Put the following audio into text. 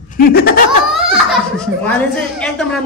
उहाँले चाहिँ एकदम राम्रो।